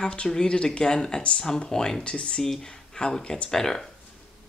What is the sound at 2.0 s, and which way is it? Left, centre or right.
Speech, left.